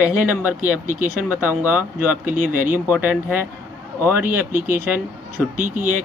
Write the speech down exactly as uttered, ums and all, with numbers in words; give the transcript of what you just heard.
पहले नंबर की एप्लीकेशन बताऊंगा जो आपके लिए वेरी इंपॉर्टेंट है और ये एप्लीकेशन छुट्टी की है।